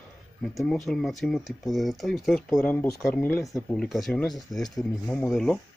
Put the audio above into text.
Metemos el máximo tipo de detalle. Ustedes podrán buscar miles de publicaciones de este mismo modelo.